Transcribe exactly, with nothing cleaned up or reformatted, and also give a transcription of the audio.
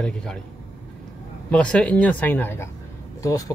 करेगी गाड़ी, मगर सिर्फ इंजन साइन आएगा। तो उसको।